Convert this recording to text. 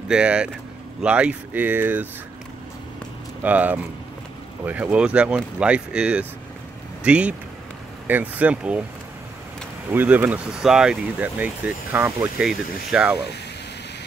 That life is, wait, what was that one? Life is deep and simple. We live in a society that makes it complicated and shallow.